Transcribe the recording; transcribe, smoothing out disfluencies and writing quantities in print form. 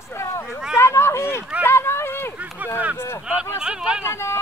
Za nohy! Za nohy! To bylo super, Dané!